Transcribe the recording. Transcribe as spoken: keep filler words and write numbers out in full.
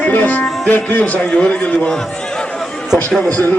Biraz dertliyim sanki, öyle geldi bana. Başka mesele.